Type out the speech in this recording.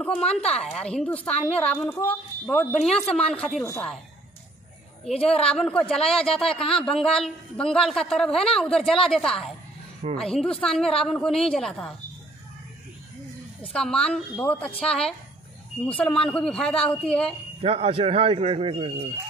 को मानता है और हिंदुस्तान में रावण को बहुत बढ़िया से मान खातिर होता है। ये जो रावण को जलाया जाता है कहाँ, बंगाल का तरफ है ना, उधर जला देता है। और हिंदुस्तान में रावण को नहीं जलाता है। इसका मान बहुत अच्छा है, मुसलमान को भी फायदा होती है। अच्छा, हाँ, एक मिनट, एक मिनट, एक मिनट।